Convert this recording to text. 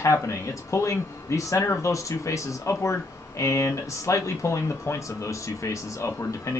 Happening. It's pulling the center of those two faces upward and slightly pulling the points of those two faces upward depending.